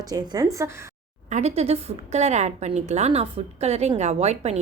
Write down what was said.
Essence. அடுத்தது food colour add பண்ணிக்கலாம். நான் ஃபுட் கலரை இங்கே அவாய்ட் பண்ணி.